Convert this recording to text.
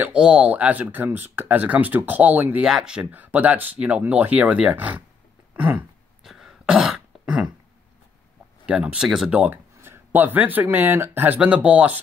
All as it comes to calling the action. But that's, you know, nor here or there. Again, I'm sick as a dog. But Vince McMahon has been the boss.